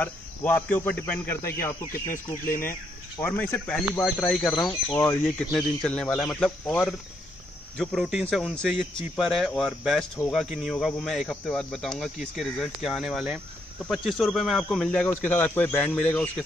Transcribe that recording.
वो आपके ऊपर डिपेंड करता है कि आपको कितने स्कूप लेने हैं। और मैं इसे पहली बार ट्राई कर रहा हूँ और ये कितने दिन चलने वाला है, मतलब और जो प्रोटीन्स है उनसे ये चीपर है और बेस्ट होगा कि नहीं होगा वो मैं एक हफ्ते बाद बताऊंगा कि इसके रिजल्ट क्या आने वाले हैं। तो 2500 रुपये में आपको मिल जाएगा, उसके साथ आपको ये बैंड मिलेगा, उसके।